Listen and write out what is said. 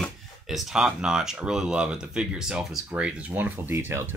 is top notch. I really love it. The figure itself is great. There's wonderful detail to